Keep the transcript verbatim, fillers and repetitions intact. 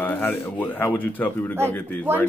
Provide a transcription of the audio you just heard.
Uh, how, how would you tell people to go get these right